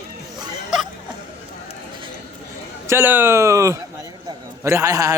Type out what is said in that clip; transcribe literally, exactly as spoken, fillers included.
चलो. अरे हाय हाय.